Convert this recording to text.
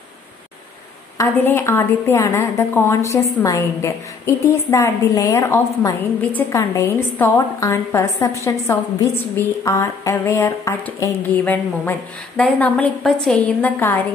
അതിലെ ആദ്യത്തെയാണ് the conscious mind. It is that the layer of mind which contains thought and perceptions of which we are aware at a given moment. അതായത് നമ്മളിപ്പോൾ ചെയ്യുന്ന കാര്യങ്ങൾ.